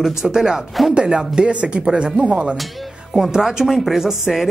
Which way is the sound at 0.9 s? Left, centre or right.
Right.